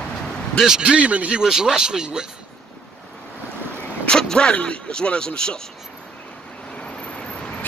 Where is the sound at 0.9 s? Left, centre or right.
Right.